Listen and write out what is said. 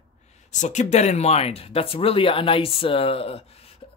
So keep that in mind. That's really a nice.